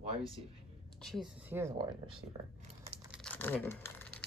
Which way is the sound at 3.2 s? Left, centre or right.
Centre.